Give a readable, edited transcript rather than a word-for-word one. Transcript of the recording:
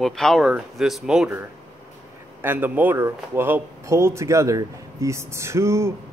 Will power this motor, and the motor will help pull together these two